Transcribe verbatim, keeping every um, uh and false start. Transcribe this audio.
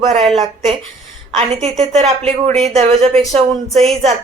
भरायला लागते आणि तिथे तर आपली घोडी दरवाजापेक्षा उंचही जाते.